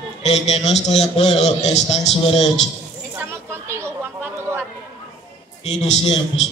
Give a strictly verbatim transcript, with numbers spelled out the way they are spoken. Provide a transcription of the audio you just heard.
El que no está de acuerdo está en su derecho. Estamos contigo, Juan Pablo Duarte. Iniciemos.